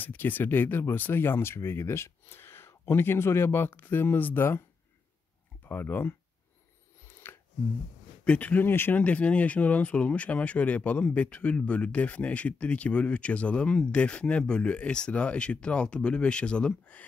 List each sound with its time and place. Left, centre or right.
0.0 s speech: left
5.6 s speech: left
7.2 s a sound: left
8.3 s speech: left
8.6 s speech: left
9.0 s speech: left